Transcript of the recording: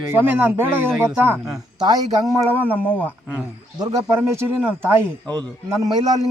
ಸ್ವಾಮಿ, ನಾನು ಬೇಡೋದು ಏನ್ ಗೊತ್ತಾ? ತಾಯಿ ಗಂಗಮಾಳವ ನಮ್ಮವ್ವ, ದುರ್ಗಾ ಪರಮೇಶ್ವರಿ ನನ್ನ ತಾಯಿ. ಹೌದು. ನನ್ನ ಮೈಲಾರ.